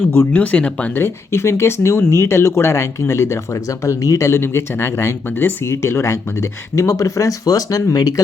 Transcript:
Good news ಏನಪ್ಪ ಅಂದರೆ, if in case ನೀವು ನೀಟಲ್ಲೂ ಕೂಡ ರ್ಯಾಂಕಿಂಗ್ನಲ್ಲಿದ್ದೀರಾ, ಫಾರ್ ಎಕ್ಸಾಂಪಲ್ ನೀಟಲ್ಲೂ ನಿಮಗೆ ಚೆನ್ನಾಗಿ ರ್ಯಾಂಕ್ ಬಂದಿದೆ, ಸಿಇಟಿಯಲ್ಲೂ ರ್ಯಾಂಕ್ ಬಂದಿದೆ, ನಿಮ್ಮ ಪ್ರಿಫರೆನ್ಸ್ ಫಸ್ಟ್ ನಾನು ಮೆಡಿಕಲ್.